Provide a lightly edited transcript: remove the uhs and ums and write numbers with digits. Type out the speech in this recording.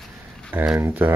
And